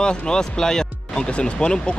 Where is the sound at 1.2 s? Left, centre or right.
Left.